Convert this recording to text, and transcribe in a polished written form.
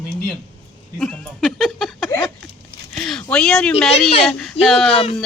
Indian. Please come down. Why are you marry?